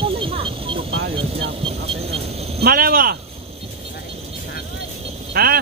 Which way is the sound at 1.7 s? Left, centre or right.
Right.